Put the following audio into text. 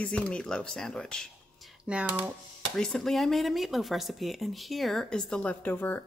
Easy meatloaf sandwich. Now, recently I made a meatloaf recipe, and here is the leftover